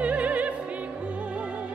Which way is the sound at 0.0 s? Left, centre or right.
Right.